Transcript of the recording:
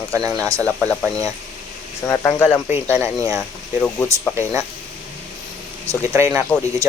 Kanang naa sa lapa-lapa niya. So natanggal ang paint ana niya, pero goods pa kay na. So gitry nako, di gid siya.